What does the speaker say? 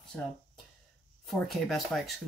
So, 4K Best Buy exclusive.